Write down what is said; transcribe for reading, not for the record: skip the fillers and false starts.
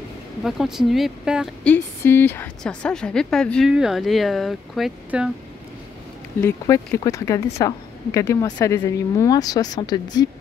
On va continuer par ici. Tiens, ça, j'avais pas vu les couettes. Les couettes, les couettes, regardez ça. Regardez-moi ça, les amis. Moins 70.